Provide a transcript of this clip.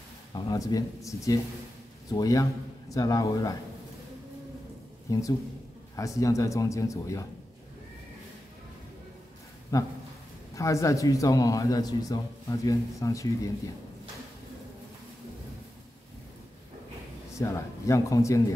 好，那这边直接左压，再拉回来，停住，还是一样在中间左右。那它还是在居中哦，还是在居中。那这边上去一点点，下来一样空间留。